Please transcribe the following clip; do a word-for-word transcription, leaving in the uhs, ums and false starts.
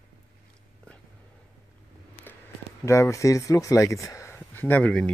Driver seats looks like it's never been used.